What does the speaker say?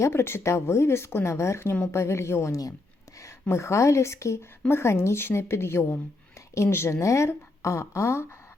Я прочитав вивіску на верхньому павільйоні. Михайлівський механічний підйом. Інженер А.А.